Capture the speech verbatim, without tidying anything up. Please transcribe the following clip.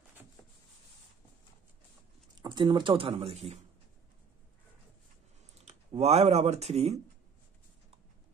अब तीन नंबर चौथा नंबर देखिए, y बराबर थ्री।